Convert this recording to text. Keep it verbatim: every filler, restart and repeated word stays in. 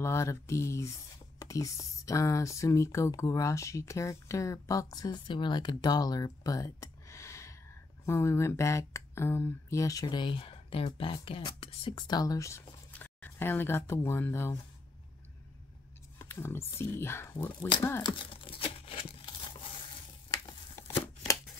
Lot of these these uh, Sumikko Gurashi character boxes. They were like a dollar, but when we went back um yesterday, they're back at six dollars. I only got the one though. Let me see what we got.